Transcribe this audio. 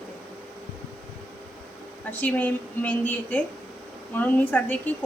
अशी मेहंदी येते. म्हणून मी सांगते की.